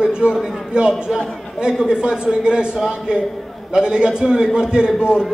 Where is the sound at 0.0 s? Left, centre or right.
Centre.